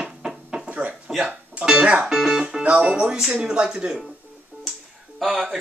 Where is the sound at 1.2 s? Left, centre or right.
Centre.